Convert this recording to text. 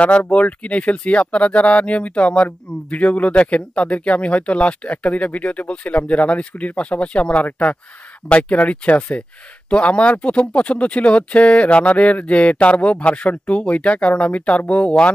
রানার bolt কিনে ফেলছি। আপনারা যারা নিয়মিত আমার ভিডিওগুলো দেখেন তাদেরকে আমি হয়তো লাস্ট একটা দুইটা ভিডিওতে বলছিলাম যে রানার স্কুটির পাশাপাশি আমার আরেকটা বাইক কেনার ইচ্ছে আছে। তো আমার প্রথম পছন্দ ছিল হচ্ছে রানারের যে টার্বো ভার্সন 2 ওইটা, কারণ আমি টার্বো 1